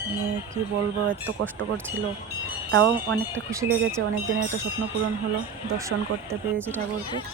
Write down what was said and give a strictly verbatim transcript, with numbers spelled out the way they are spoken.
মানে কি বলবো, এত কষ্ট করছিল, তাও অনেকটা খুশি লেগেছে। অনেক দিনের একটা স্বপ্ন পূরণ হলো, দর্শন করতে পেরেছি ঠাকুরকে।